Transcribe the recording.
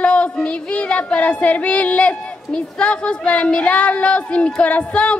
Mi vida para servirles, mis ojos para mirarlos y mi corazón.